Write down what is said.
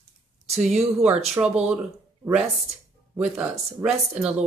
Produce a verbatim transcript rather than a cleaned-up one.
To you who are troubled, rest with us. Rest in the Lord.